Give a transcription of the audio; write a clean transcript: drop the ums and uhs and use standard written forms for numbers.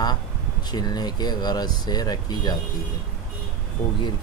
छीलने के गरज से रखी जाती है। खुगीर।